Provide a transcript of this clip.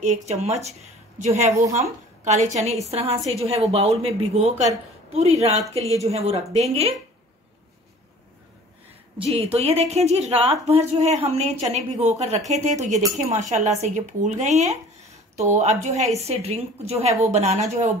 एक चम्मच जो है वो हम काले चने इस तरह से जो है वो बाउल में भिगो कर पूरी रात के लिए जो है वो रख देंगे जी। तो ये देखें जी, रात भर जो है हमने चने भिगो कर रखे थे, तो ये देखें माशाल्लाह से ये फूल गए हैं। तो अब जो है इससे ड्रिंक जो है वो बनाना जो है वो।